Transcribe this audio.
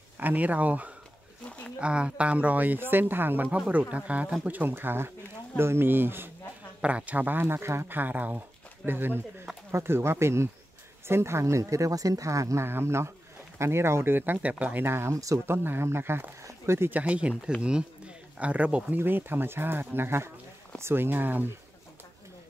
อันนี้เรา ตามรอยเส้นทางบรรพบุรุษนะคะ ท่านผู้ชมคะ โดยมี ปราชญ์ชาวบ้านนะคะ พาเราเดิน เพราะถือว่าเป็น เส้นทางหนึ่งที่เรียกว่าเส้นทางน้ำเนาะ อันนี้เราเดินตั้งแต่ปลายน้ำสู่ต้นน้ำนะคะ เพื่อที่จะให้เห็นถึง ระบบนิเวศธรรมชาตินะคะ สวยงาม